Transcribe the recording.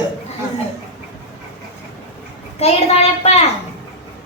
ಕೈ ಹಿಡ್ದಾಳೆಪ್ಪ.